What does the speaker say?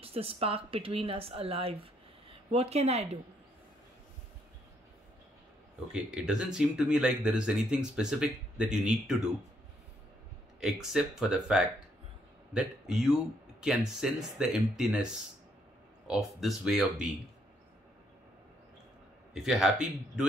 The spark between us alive. What can I do? Okay, it doesn't seem to me like there is anything specific that you need to do, except for the fact that you can sense the emptiness of this way of being. If you're happy doing